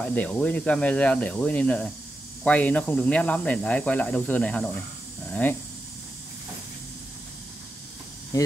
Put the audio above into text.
Đểu ấy, camera đểu ấy nên là quay nó không được nét lắm này. Đấy, quay lại Đông Sơn này, Hà Nội này. Đấy.